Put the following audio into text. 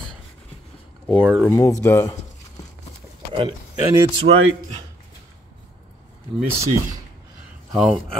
Or remove the, and it's right. Let me see how.